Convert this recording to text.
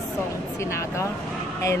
Song Tinata, and